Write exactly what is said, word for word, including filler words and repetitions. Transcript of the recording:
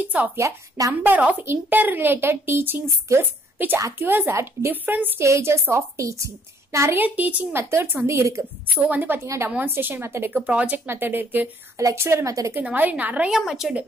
Of a number of interrelated teaching skills which occurs at different stages of teaching. நிறைய teaching methods வந்து இருக்கு. So வந்து பாத்தீங்கன்னா demonstration method இருக்கு, project method இருக்கு, லெக்சரர் method இருக்கு. இந்த மாதிரி நிறைய மெத்தட்.